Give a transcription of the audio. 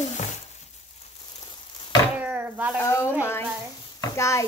Butter, butter. Oh my. Butter. Guys.